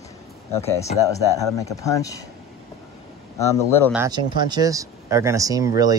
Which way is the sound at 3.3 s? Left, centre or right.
Centre.